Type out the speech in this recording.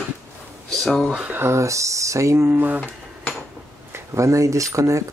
So same when I disconnect.